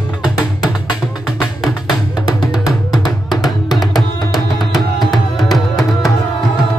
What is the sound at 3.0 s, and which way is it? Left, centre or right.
Music, left.